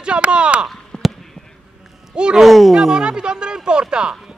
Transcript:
Giamma! Uno, andiamo rapido, Andrea in porta.